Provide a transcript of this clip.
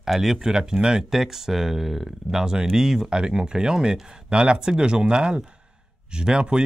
À lire plus rapidement un texte dans un livre avec mon crayon, mais dans l'article de journal, je vais employer